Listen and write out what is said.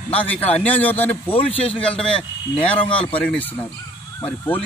నాకు ఇక్కడ అన్యాయం జరుగుతుందని పోలీస్ స్టేషన్కి వెళ్ళడమే నేరంగా వాళ్ళు పరిగణిస్తున్నారు. మరి పోలీస్